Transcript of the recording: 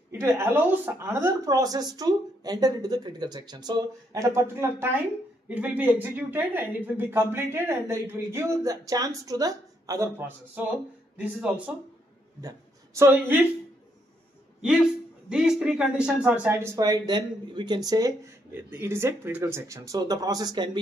It allows another process to enter into the critical section. So at a particular time, it will be executed and it will be completed and it will give the chance to the other process. So this is also done. So if these three conditions are satisfied, then we can say it is a critical section. So the process can be